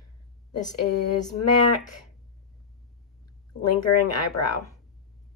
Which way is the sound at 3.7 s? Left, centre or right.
Left.